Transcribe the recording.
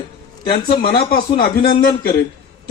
त्यांचं मनापासून अभिनंदन करेल.